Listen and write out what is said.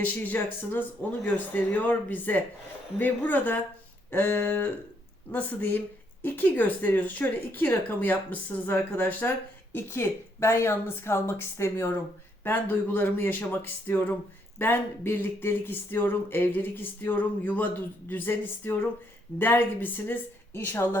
Yaşayacaksınız. Onu gösteriyor bize. Ve burada nasıl diyeyim, iki gösteriyorsunuz. Şöyle iki rakamı yapmışsınız arkadaşlar. İki, ben yalnız kalmak istemiyorum. Ben duygularımı yaşamak istiyorum. Ben birliktelik istiyorum, evlilik istiyorum, yuva düzen istiyorum der gibisiniz. İnşallah.